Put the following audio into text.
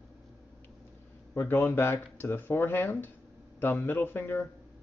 We're going back to the forehand, thumb, middle finger.